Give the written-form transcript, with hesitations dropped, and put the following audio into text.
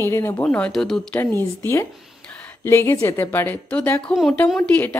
নেড়ে নেব, নয়তো দুধটা নিচ দিয়ে লেগে যেতে পারে। তো দেখো মোটামুটি এটা।